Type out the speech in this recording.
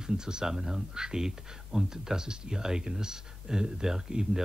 Zusammenhang steht, und das ist ihr eigenes Werk eben der.